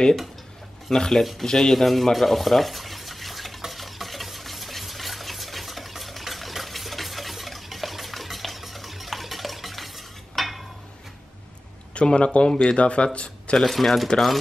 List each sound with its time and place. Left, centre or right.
0.8 s speech: centre
2.1 s stir: centre
11.9 s speech: left
13.6 s speech: centre